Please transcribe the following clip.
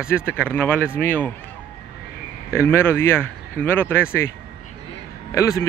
Así este carnaval es mío. El mero día, el mero 13. Ahí los invito.